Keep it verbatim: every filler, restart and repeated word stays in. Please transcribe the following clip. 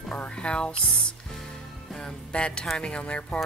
Our house. Um, bad timing on their part.